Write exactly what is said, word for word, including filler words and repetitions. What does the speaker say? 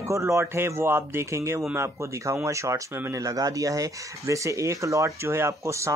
और लॉट है वो आप देखेंगे, वो मैं आपको दिखाऊंगा, शॉर्ट्स में मैंने लगा दिया है। वैसे एक लॉट जो है आपको।